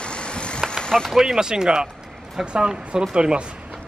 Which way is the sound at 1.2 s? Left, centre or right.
Centre.